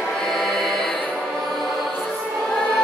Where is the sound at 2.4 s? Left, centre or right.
Centre.